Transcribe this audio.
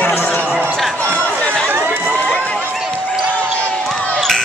On the clock.